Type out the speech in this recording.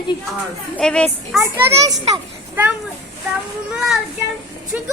Evet. Arkadaşlar, ben bunu alacağım. Çünkü